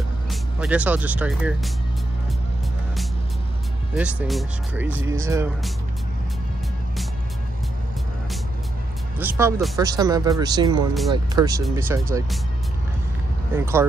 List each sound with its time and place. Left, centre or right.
0.3 s speech: centre
3.9 s speech: centre
9.2 s speech: centre
13.6 s speech: centre